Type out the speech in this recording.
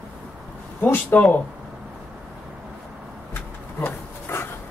Push door.